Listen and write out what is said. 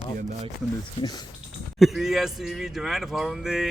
PSEB joint forum they.